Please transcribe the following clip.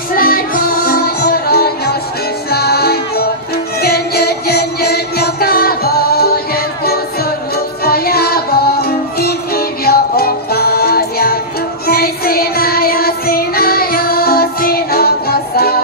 Kislányka, aranyos kislányka, gyöngyöt, gyöngyöt nyakába, gyöngykoszorút hajába, így hívja a párját. Hey, szénája, szénája, széna.